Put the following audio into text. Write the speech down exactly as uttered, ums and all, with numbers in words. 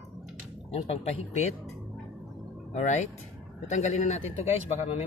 Yan, pangpahigpit. Alright. So, tanggalin na natin to guys. Baka mamaya.